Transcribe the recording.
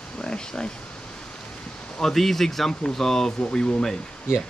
Where should I? Are these examples of what we will make? Yeah.